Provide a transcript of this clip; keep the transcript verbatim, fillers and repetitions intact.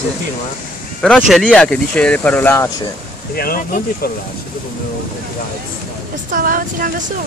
Continua, eh. Però c'è Lia che dice le parolacce. Elia, no, non di parolacce, dopo me lo copyright. Stavo tirando su.